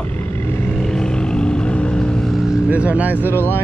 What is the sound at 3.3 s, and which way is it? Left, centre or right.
Speech, left.